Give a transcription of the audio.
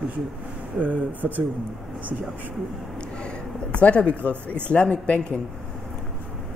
Verzögerungen sich abspielen. Zweiter Begriff, Islamic Banking.